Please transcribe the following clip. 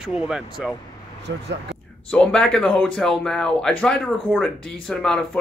Event, so. So I'm back in the hotel now. I tried to record a decent amount of footage.